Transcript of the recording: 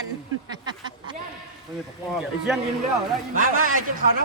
ไอ้เชียนอิ่มแล้ว มา มา ไอ้กินข้าว